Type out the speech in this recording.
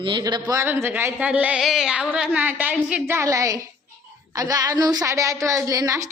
इकडं पोरांचं काय चाललंय? ए, आवरा ना, टाइम किती झालाय? अगं अनु, 8:30 वाजले, नाश्ता.